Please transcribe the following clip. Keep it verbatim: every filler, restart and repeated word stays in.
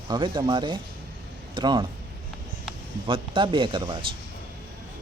હવે તમારે ત્રણ વત્તા બે કરવા છે.